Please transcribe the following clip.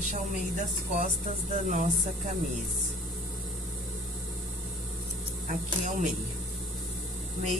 Deixar o meio das costas da nossa camisa. Aqui é o meio. Meio.